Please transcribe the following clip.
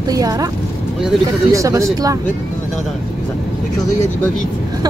الطيارة. Regardez le cœur de Yann. كتمشى باش تطلع. Non, non, non, le cœur de Yann, il bat vite.